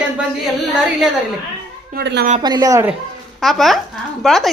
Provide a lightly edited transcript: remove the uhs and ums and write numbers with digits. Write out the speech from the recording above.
ಅಂತ ಬಂದ್ವಿ. ಎಲ್ಲರೂ ಇಲ್ಲೇ ಅದಾರ ಇಲ್ಲಿ ನೋಡ್ರಿ. ನಮ್ಮ ಅಪ್ಪನ ಇಲ್ಲೇ ಅದಾಳ್ರಿ. ಅಪ್ಪ ಭಾಳ.